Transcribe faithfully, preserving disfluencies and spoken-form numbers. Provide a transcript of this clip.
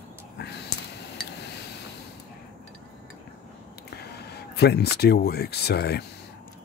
Flint and Steel Works, so.